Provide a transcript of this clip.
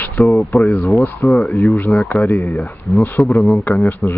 Что производство Южная Корея. Но собран он, конечно же,